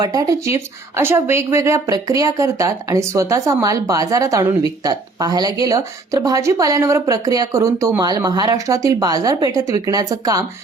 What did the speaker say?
बटाटे चिप्स अशा वेगवेगळ्या प्रक्रिया करतात आणि स्वतःचा माल बाजारात आणून विकतात. पाहायला गेलं तर भाजीपाल्यांवर प्रक्रिया करून तो माल महाराष्ट्रातील बाजारपेठेत विकण्याचं काम.